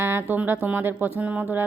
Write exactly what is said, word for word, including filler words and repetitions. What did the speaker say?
তোমরা তোমাদের পছন্দ মতো।